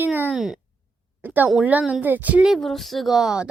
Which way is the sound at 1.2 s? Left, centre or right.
Right.